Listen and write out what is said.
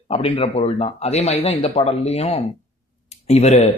அப்படின்ற பொருள் தான். அதே மாதிரி தான் இந்த பாடல்லையும் இவர்.